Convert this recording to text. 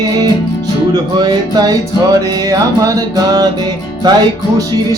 সুর হয়ে তাই ঝরে আমার গানে, তাই খুশির।